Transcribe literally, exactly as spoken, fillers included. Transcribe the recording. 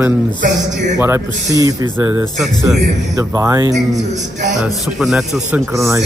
What I perceive is that there's such a divine, uh, supernatural synchronization.